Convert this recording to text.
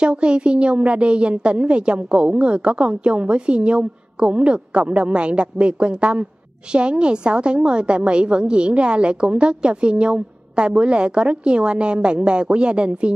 Sau khi Phi Nhung ra đi, danh tính về chồng cũ, người có con chung với Phi Nhung cũng được cộng đồng mạng đặc biệt quan tâm. Sáng ngày 6 tháng 10 tại Mỹ vẫn diễn ra lễ cúng thất cho Phi Nhung. Tại buổi lễ có rất nhiều anh em bạn bè của gia đình Phi.